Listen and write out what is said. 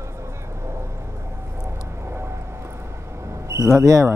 Is that the aero?